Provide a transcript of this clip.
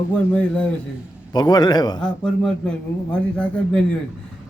ભગવાન મને લાવે છે. ભગવાન લેવા. હા, પરમાત્મા. મારી તાકાત બેની હોય.